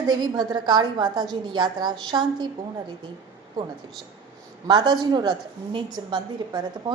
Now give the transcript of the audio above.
દેવી ભદ્રકાળી માતાજીની યાત્રા શાંતિપૂર્ણ રીતે પૂર્ણ થઈ છે. માતાજીનો રથ નિજ મંદિરે પરત.